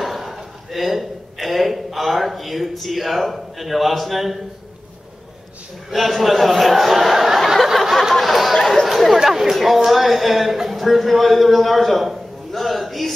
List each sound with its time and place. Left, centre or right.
0.0 s a sound: centre
5.9 s speech: centre
7.5 s a sound: centre
8.5 s chatter: centre
8.8 s chatter: centre
9.2 s speech: centre